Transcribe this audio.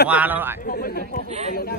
Hoa nó lại.